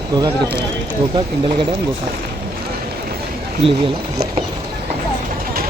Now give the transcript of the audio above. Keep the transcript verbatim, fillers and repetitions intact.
Gokak depot, Gokak, Hindalga dam, Gokak. ಇಲ್ಲಿದೆಯಲ್ಲ ಅದು.